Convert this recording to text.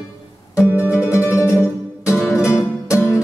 (no speech)